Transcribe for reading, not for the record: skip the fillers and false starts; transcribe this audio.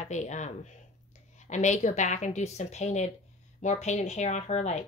I may go back and do some more painted hair on her, like.